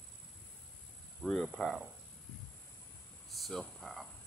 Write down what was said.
Real power. Self-power.